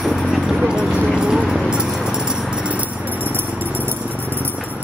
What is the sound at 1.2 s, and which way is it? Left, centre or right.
Clip-clop, centre.